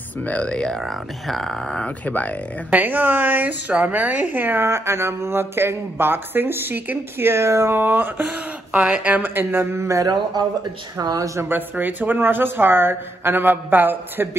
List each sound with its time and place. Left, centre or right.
0.2 s speech: left
0.7 s speech: centre
2.0 s speech: left
2.7 s a woman's voice: right
4.6 s speech: right
11.4 s speech: right